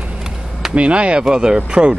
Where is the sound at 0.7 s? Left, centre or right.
Right.